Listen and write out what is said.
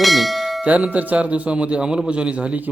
करणे, त्यानंतर 4 दिवसामध्ये अंमलबजावणी झाली.